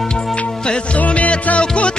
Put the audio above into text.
ፍጹም የተውኩት።